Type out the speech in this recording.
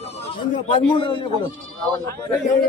13 கொடு.